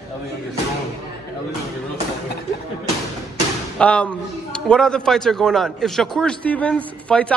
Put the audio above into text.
Ellie gonna get strong. Ellie's gonna get real strong. What other fights are going on? If Shakur Stevens fights